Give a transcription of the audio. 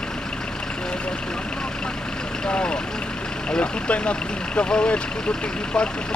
Ale tutaj na tym kawałeczku do tych wypadków.